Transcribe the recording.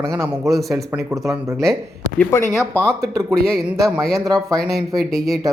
பண்ணுங்கள். நம்ம உங்களுக்கு சேல்ஸ் பண்ணி கொடுத்தலாம் நண்பர்களே. இப்போ நீங்கள் பார்த்துட்டு இருக்கக்கூடிய இந்த மகேந்திரா 595 DI.